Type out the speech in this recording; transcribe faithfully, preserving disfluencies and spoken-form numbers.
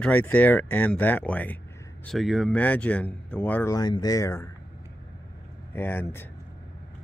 Right there and that way. So you imagine the water line there and.